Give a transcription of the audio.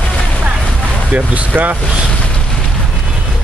Perto dos carros.